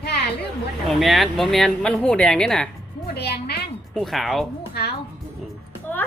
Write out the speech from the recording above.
ค่ะลืมหมดแล้ว บ่แมนบ่แมนมันหูแดงนี่น่ะ หูแดงนั่ง หูขาว หูขาว อืม โอ้